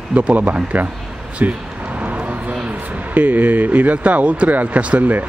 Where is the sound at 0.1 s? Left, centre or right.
Right.